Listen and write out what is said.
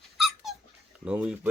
너무 이뻐.